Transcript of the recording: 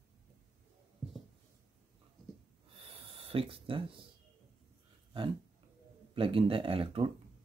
Fix this and plug in the electrode.